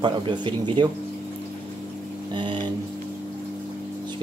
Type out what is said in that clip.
Part of the feeding video, and as you